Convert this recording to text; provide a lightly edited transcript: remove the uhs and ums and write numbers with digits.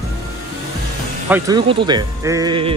はい、ということで、